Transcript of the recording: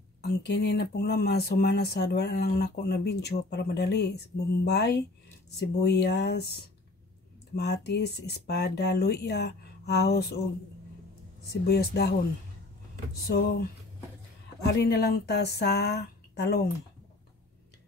Ang kini na pong lamas, humana sa wala lang nako na video para madali. Bombay, sibuyas, kamatis, espada, luya, ahos ug sibuyas dahon. So ari na lang ta sa talong.